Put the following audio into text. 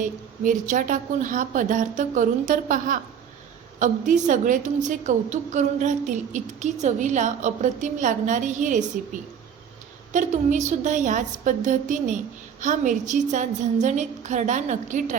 मिरच्या टाकून हा पदार्थ करून तर पहा, अगदी सगळे तुमचे कौतुक करून राहतील इतकी चवीला अप्रतिम लागणारी ही रेसिपी. तर तुम्हीसुद्धा याच पद्धतीने हा मिरचीचा झणझणीत खरडा नक्की ट्राय.